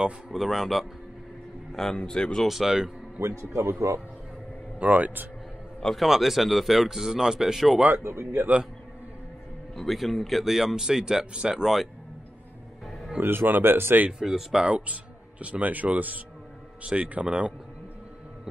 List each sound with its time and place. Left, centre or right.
0.3 s speech: centre
1.7 s a man's voice: centre
2.4 s speech: centre
3.2 s a man's voice: right
4.7 s speech: right
5.9 s speech: centre
8.0 s speech: right
9.8 s speech: centre
13.2 s speech: right
14.2 s speech: centre